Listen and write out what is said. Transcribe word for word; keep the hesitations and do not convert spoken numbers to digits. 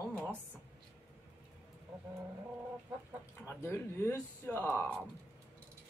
Nossa. Uma delícia!